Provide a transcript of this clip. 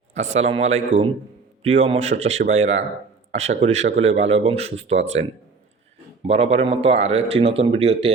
আসসালামু আলাইকুম প্রিয় মৎস্য চাষি ভাইয়েরা, আশা করি সকলে ভালো এবং সুস্থ আছেন। বরাবরের মতো আরও একটি নতুন ভিডিওতে।